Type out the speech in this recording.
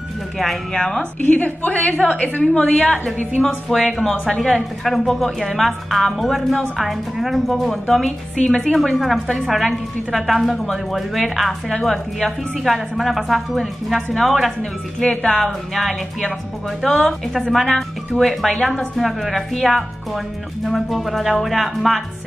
Es lo que hay, digamos. Y después de eso, ese mismo día lo que hicimos fue como salir a despejar un poco y además a movernos, a entrenar un poco con Tommy. Si me siguen por Instagram Stories sabrán que estoy tratando como de volver a hacer algo de actividad física. La semana pasada estuve en el gimnasio una hora haciendo bicicleta, abdominales, piernas, un poco de todo. Esta semana estuve bailando, haciendo una coreografía con, no me puedo acordar ahora, Matt se